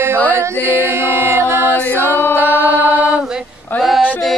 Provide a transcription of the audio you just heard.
Vadino santali.